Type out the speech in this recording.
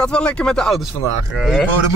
Gaat wel lekker met de auto's vandaag. Hey bro, dat